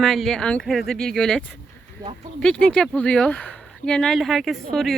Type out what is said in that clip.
Temelli Ankara'da bir gölet. Piknik yapılıyor. Genelde herkes soruyor.